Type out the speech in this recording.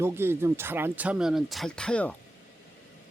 여기 좀 잘 안 차면은 잘 타요.